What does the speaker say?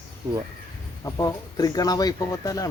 ഉവ്വ. അപ്പോൾ ത്രിഗണ വൈഭവത്താലാണ്.